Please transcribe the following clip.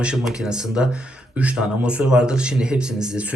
Çamaşır makinesinde 3 tane amortisör vardır. Şimdi hepsini size